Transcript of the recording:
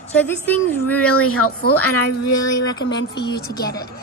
So this thing's really helpful and I really recommend for you to get it.